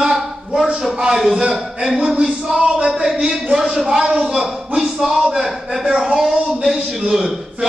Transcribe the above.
Not worship idols. And when we saw that they did worship idols, we saw that their whole nationhood fell.